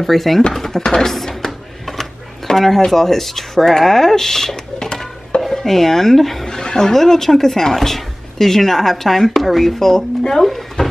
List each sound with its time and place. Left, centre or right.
0.0 s speech: centre
1.0 s drawer open or close: centre
2.5 s speech: centre
4.7 s a sound: left
5.6 s speech: centre
6.4 s speech: centre
9.8 s speech: centre
10.4 s a sound: centre